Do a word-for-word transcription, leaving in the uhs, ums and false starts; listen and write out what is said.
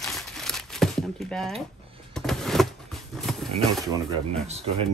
Empty bag. I know what you want to grab next. Go ahead and